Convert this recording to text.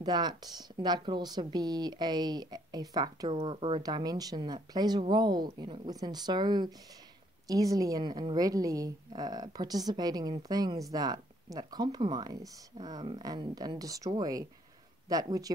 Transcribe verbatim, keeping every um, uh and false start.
That that could also be a, a factor or, or a dimension that plays a role, you know, within so easily and, and readily uh, participating in things that, that compromise um, and, and destroy that which